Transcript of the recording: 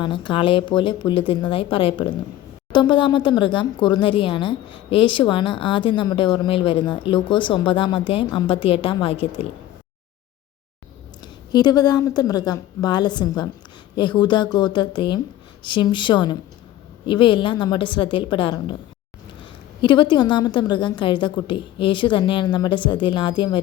കാളയെപ്പോലെ പുല്ല് തിന്നതായി പറയപ്പെടുന്നു. 19-ാമത്തെ മൃഗം കുറുനരിയാണ്. യേശുവാണ് ആദ്യം നമ്മുടെ ഓർമ്മയിൽ വരുന്നത്. ലൂക്കോസ് 9-ാം അധ്യായം 58-ാം വാക്യത്തിൽ. 20-ാമത്തെ മൃഗം ബാലസിംഹം. യഹൂദ ഗോത്രത്തെയും ശിംശോനും ഇവയെല്ലാം നമ്മുടെ ശ്രദ്ധയിൽപ്പെടാറുണ്ട്. 21-ാമത്തെ മൃഗം കഴുതക്കുട്ടി. യേശു തന്നെയാണ് നമ്മുടെ ശ്രദ്ധയിൽ ആദ്യം.